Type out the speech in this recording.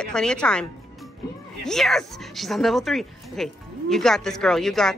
Plenty of time. Yes! She's on level 3. Okay, you got this, girl. You got